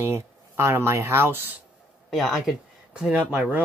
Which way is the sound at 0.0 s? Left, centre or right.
Right.